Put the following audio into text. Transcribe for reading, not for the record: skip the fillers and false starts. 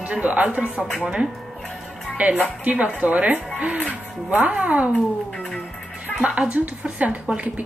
Aggiungendo altro sapone e l'attivatore. Wow! Ma ha aggiunto forse anche qualche